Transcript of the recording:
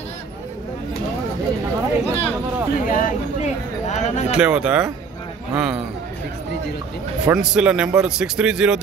ఇట్లే పోతా. 6303. ఫండ్స్ల నెంబర్ 6303.